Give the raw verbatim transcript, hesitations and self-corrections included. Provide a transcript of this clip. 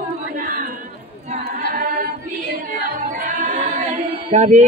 Kabi.